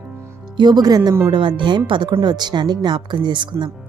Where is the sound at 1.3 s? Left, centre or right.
Right.